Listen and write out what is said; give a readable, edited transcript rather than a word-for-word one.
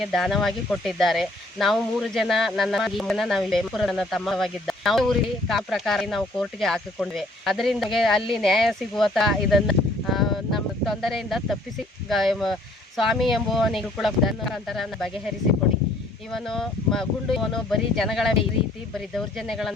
ದಾನವಾಗಿ ಕೊಟ್ಟಿದ್ದಾರೆ. ನಾವು ಮೂರು ಜನ, ನನ್ನ ನಾವು ನನ್ನ ತಮ್ಮವಾಗಿದ್ದ ನಾವು ಊರಿಗೆ ಪ್ರಕಾರ ನಾವು ಕೋರ್ಟ್ಗೆ ಹಾಕಿಕೊಂಡ್ವಿ. ಅದರಿಂದ ಅಲ್ಲಿ ನ್ಯಾಯ ಸಿಗುವತ ಇದನ್ನು ನಮ್ಮ ತೊಂದರೆಯಿಂದ ತಪ್ಪಿಸಿ ಸ್ವಾಮಿ ಎಂಬುವನಿಗೆ ಕೂಡ ಮುಖಾಂತರ ಬಗೆಹರಿಸಿಕೊಡಿ. ಇವನು ಗುಂಡು, ಇವನು ಬರೀ ಜನಗಳ ಈ ರೀತಿ ಬರೀ ದೌರ್ಜನ್ಯಗಳನ್ನು.